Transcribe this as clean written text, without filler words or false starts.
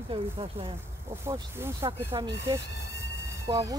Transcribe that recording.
Te-ai uitat la ea? O fost, nu știu dacă ți amintești, cu avut.